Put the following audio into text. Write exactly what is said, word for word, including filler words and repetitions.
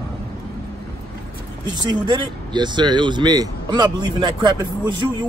Did you see who did it? Yes, sir. It was me. I'm not believing that crap. If it was you, you